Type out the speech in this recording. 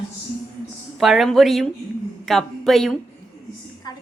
പഴംപൊരിയും കപ്പയും.